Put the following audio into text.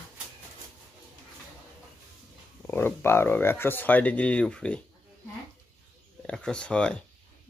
ওর 12, 106 ডিগ্রির উপরে। হ্যাঁ, 106।